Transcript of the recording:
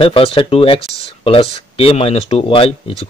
First है 2x plus k minus 2y =